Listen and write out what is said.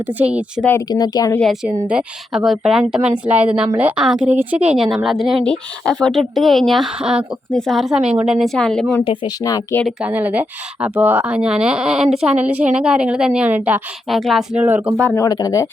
ചെയ്യിച്ചതായിരിക്കും എന്നൊക്കെയാണ് വിചാരിച്ചിരുന്നത്. അപ്പോൾ ഇപ്പോഴാണ് മനസ്സിലായത്, നമ്മൾ ആഗ്രഹിച്ച് കഴിഞ്ഞാൽ, നമ്മൾ അതിനു വേണ്ടി എഫേർട്ട് ഇട്ട് കഴിഞ്ഞാൽ നിസ്സാര സമയം കൊണ്ട് തന്നെ ചാനൽ മോണിറ്റൈസേഷൻ ആക്കി എടുക്കുക എന്നുള്ളത്. അപ്പോൾ ഞാൻ എന്റെ ചാനലിൽ ചെയ്യണ കാര്യങ്ങൾ തന്നെയാണ് കേട്ടോ ക്ലാസ്സിലുള്ളവർക്കും പറഞ്ഞു കൊടുക്കുന്നത്.